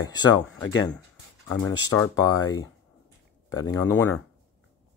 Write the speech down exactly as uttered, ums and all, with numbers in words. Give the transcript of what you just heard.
So, again, I'm gonna start by betting on the winner.